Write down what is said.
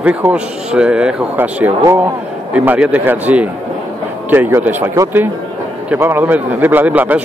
Βίχος, έχω χάσει εγώ, η Μαρία Τεχατζή και η Γιώτα Σφακιώτη. Και πάμε να δούμε δίπλα-δίπλα παίζουν.